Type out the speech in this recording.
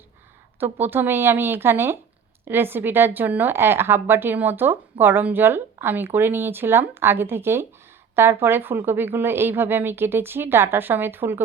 তো প্রথমেই আমি এখানে রেসিপিটার জন্য হাফ বাটির মতো গরম জল আমি করে নিয়েছিলাম আগে থেকেই। তারপরে ফুলকপিগুলো এইভাবে আমি কেটেছি, ডাঁটা সমেত ফুলকপি।